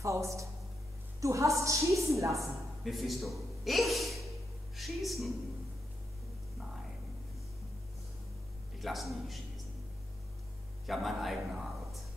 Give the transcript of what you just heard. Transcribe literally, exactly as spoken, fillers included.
Faust, du hast schießen lassen. Mephisto. Ich? Schießen? Nein. Ich lasse nie schießen. Ich habe meine eigene Art.